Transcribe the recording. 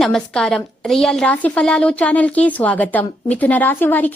నమస్కారం. రియల్ రాశి ఫలాలు ఛానల్ కి స్వాగతం. మిథున రాశి వారికి.